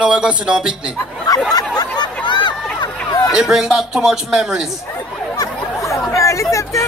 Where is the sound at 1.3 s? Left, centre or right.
Left.